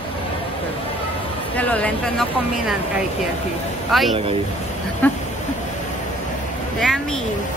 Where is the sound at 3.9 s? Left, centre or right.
Centre.